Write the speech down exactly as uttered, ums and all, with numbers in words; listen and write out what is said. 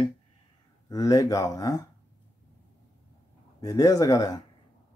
Legal, né? Beleza, galera?